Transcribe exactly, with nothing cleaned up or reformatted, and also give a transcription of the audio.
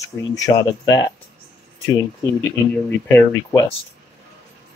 Screenshot of that to include in your repair request.